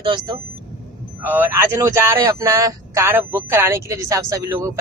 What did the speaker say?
दोस्तों, और आज हम लोग जा रहे हैं अपना कार बुक कराने के लिए, जैसे आप सभी लोगों को।